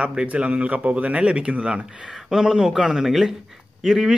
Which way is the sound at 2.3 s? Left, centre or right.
Centre.